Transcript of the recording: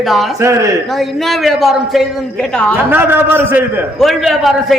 சரி. நான் என்ன வியாபாரம் செய்ததுன்னு கேட்டா, என்ன வியாபாரம் செய்யுது? கோல் வியாபாரம்.